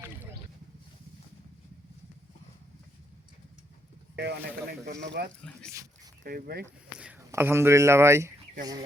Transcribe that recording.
অনেক অনেক ধন্যবাদ শরীফ ভাই। আলহামদুলিল্লাহ ভাই। কেমন?